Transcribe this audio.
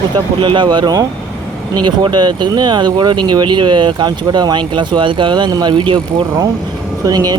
புதுசாக பொருளெல்லாம் வரும். நீங்கள் ஃபோட்டோ எடுத்துக்கின்னு அது கூட நீங்கள் வெளியில் காமிச்சு கூட வாங்கிக்கலாம். ஸோ அதுக்காக தான் இந்த மாதிரி வீடியோ போடுறோம். ஸோ நீங்கள்.